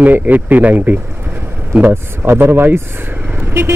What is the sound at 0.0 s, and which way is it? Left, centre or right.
Speech, right.